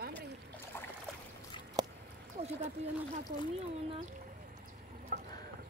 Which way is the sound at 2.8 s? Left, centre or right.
Right.